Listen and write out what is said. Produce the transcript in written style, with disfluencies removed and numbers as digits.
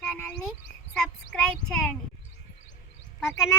ఛానల్ని సబ్స్క్రైబ్ చేయండి. పక్కన.